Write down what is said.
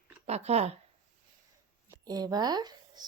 পাখা। এবার।